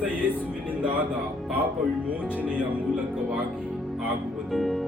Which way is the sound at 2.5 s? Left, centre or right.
Right.